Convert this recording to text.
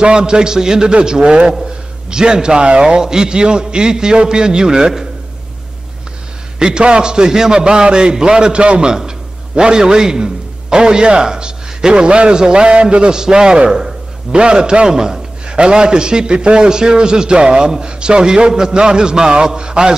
On takes the individual Gentile, Ethiopian eunuch. He talks to him about a blood atonement. What are you reading? Oh, yes. He was led as a lamb to the slaughter. Blood atonement. And like a sheep before his shearers is dumb, so he openeth not his mouth.